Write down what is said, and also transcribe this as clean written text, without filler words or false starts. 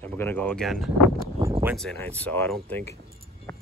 And we're going to go again Wednesday night. So I don't think